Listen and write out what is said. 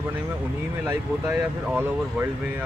बने हुए उन्हीं में लाइक होता है या फिर all over world में?